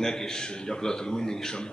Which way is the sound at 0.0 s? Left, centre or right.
Centre.